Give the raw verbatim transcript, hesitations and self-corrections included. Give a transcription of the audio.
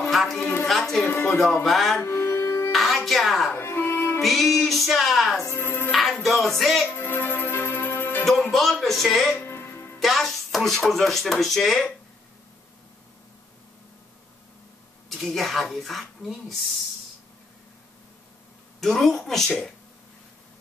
حقیقت خداوند اگر بیش از اندازه دنبال بشه، دست روش گذاشته بشه، دیگه یه حقیقت نیست، دروغ می‌شه.